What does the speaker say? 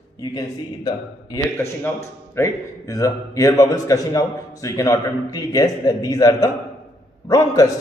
You can see the air gushing out, right? These are air bubbles gushing out. So you can automatically guess that these are the bronchus.